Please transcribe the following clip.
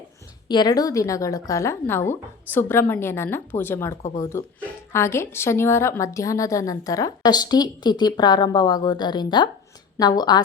2 ದಿನಗಳ ಕಾಲ ನಾವು ಸುಬ್ರಹ್ಮಣ್ಯನನ್ನು ಪೂಜೆ ಮಾಡ್ಕೋಬಹುದು. ಹಾಗೆ ಶನಿವಾರ ಮಧ್ಯಾಹ್ನದ ನಂತರ ಷಷ್ಠಿ ತಿಥಿ ಪ್ರಾರಂಭವಾಗೋದರಿಂದ ನಾವು ಆ.